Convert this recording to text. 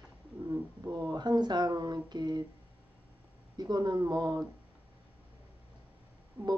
뭐 항상 이렇게 이거는 뭐.